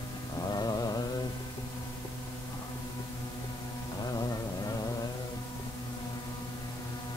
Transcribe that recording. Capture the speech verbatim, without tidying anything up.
Ah. Ah.